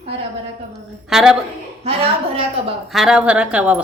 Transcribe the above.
हरा भरा कबाब. हरा हरा भरा कबाब. हरा भरा कबाब.